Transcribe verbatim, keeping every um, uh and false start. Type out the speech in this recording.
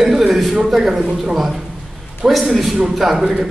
Delle difficoltà che avremmo trovato. Queste difficoltà, quelle che